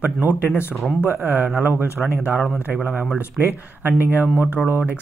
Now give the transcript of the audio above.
But note 10s ரொம்ப நல்ல mobile சொல்லலாம். நீங்கள் தாராளமாக ட்ரை பண்ணலாம். AMOLED display. And நீங்கள் மோட்டோரோலா.